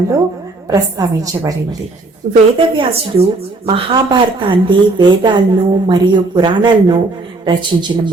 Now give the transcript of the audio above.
ప్రస్తావించబడింది. వేదవ్యాసుడు మహాభారతాన్ని, వేదాలను మరియు పురాణాలను రచించిన.